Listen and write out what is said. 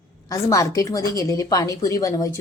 आज मार्केटमध्ये गेलेले, पाणीपुरी बनवायची.